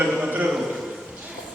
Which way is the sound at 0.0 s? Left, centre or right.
Right.